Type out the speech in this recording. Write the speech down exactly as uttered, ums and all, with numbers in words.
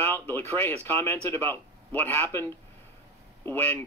Out. The Lecrae has commented about what happened when.